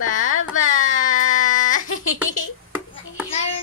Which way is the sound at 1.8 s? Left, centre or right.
Left.